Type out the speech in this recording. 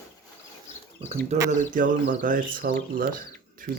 Bakın 4 adet yavrum var. Gayet sağlıklılar.